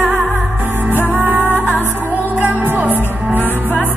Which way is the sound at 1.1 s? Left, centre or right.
Right.